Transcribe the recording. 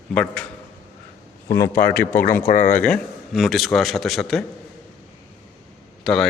But কোনো party programme করার আগে নোটিশ করার সাথে সাথে তারা।